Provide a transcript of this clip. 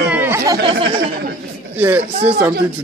Yeah, say something to.